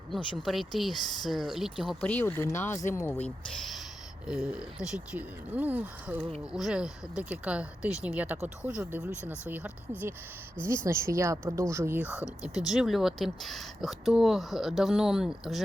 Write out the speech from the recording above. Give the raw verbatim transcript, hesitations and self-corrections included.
Ну, в общем, перейти з літнього періоду на зимовий. Е, Значить, ну, вже декілька тижнів я так от ходжу, дивлюся на свої гортензії. Звісно, що я продовжую їх підживлювати. Хто давно вже